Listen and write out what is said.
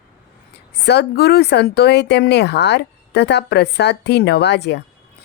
સદગુરુ સંતોએ તેમને હાર તથા પ્રસાદથી નવાજ્યા.